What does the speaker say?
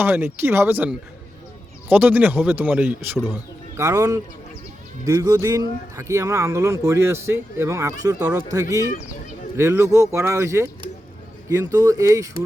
হয়নি, কি ভাবেছেন কতদিনে হবে তোমার এই শুরু হয়? কারণ দীর্ঘদিন থাকি আমরা আন্দোলন করে আসছি এবং আকসুর তরফ থেকেই রেল রোকো করা হয়েছে, কিন্তু এই।